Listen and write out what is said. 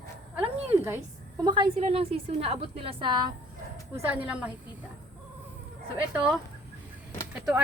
Alam niyo yun, guys? Kumakain sila ng sisiw na abot nila sa kung saan nila makikita. So ito.